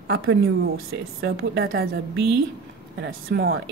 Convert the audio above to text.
Aponeurosis. So I put that as a B and a small